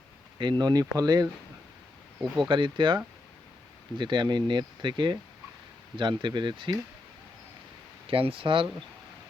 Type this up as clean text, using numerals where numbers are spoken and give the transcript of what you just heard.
এই ননি ফলের উপকারিতা যেটা আমি নেট থেকে জানতে পেরেছি, ক্যান্সার।